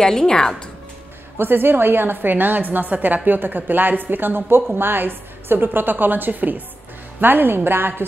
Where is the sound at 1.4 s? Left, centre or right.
Right.